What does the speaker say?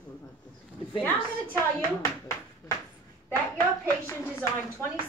Now I'm going to tell you that your patient is on 20.